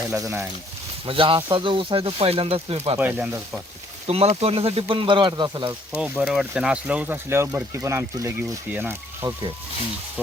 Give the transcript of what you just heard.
पाहिलाच नाही आम्ही. म्हणजे असा जो ऊस आहे तो पहिल्यांदाच तुम्ही पाहता? पहिल्यांदाच पाहतो. तुम्हाला तोडण्यासाठी पण बरं वाटत असेल आज? हो, बरं वाटतं ना. असला ऊस असल्यावर भरती पण आमची लगी होती ना. ओके.